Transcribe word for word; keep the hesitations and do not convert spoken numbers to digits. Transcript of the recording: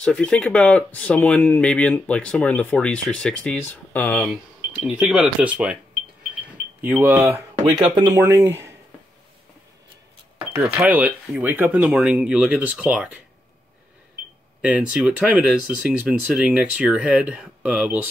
So if you think about someone maybe in like somewhere in the forties or sixties, um, and you think about it this way. You uh, wake up in the morning, you're a pilot, you wake up in the morning, you look at this clock and see what time it is. This thing's been sitting next to your head. Uh, we'll